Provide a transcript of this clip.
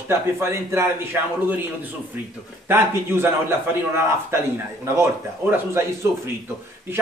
Per far entrare, diciamo, l'odorino di soffritto. Tanti gli usano la farina, una naftalina, una volta, ora si usa il soffritto.